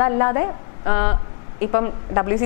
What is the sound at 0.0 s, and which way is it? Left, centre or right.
A woman's voice, left.